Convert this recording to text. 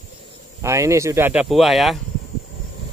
Nah, ini sudah ada buah ya.